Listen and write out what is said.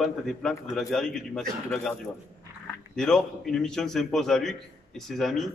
Des plantes de la garrigue du massif de la Gardiole. Dès lors, une mission s'impose à Luc et ses amis.